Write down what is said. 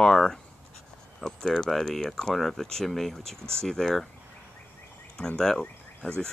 Up there by the corner of the chimney, which you can see there. And that, as we